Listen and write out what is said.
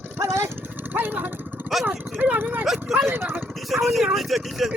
কিসে কিসে কিসে?